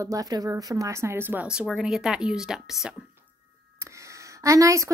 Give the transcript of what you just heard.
Left over from last night as well. So we're going to get that used up. So a nice quick